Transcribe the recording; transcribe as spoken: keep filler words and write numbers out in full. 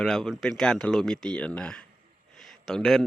มันเป็นการทะลุมิตินั่นนะ ต้องเดิน.